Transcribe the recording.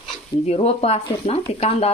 जी रोपं असतात ना, ते कांदा.